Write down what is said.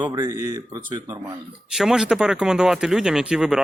Добрі і працюють нормально. Що можете порекомендувати людям, які вибирають?